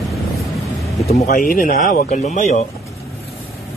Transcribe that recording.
Dito mo kainin ha, huwag kang lumayo.